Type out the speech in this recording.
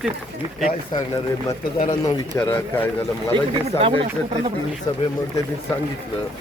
मी काय सांगणार आहे, मतदारांना विचारा काय झालं. मला जे सांगायचं ते तीन सभेमध्ये मी सांगितलं.